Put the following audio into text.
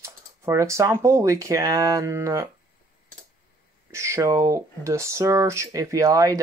For example, we can show the search API.